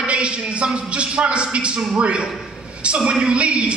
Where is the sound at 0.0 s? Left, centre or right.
Right.